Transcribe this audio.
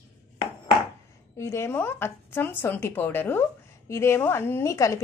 ఇదేమో అచ్చం సొంటి పౌడరు, ఇదేమో అన్నీ కలిపి.